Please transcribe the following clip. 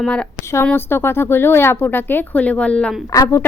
আমার সমস্ত কথাগুলো ওই আপুটাকে খুলে বললাম। আপুটা।